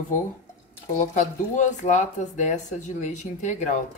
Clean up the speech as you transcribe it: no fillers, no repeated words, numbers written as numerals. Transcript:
Eu vou colocar duas latas dessa de leite integral.